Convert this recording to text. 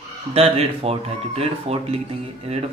The red fort है, तो red fort लिख देंगे, रेड।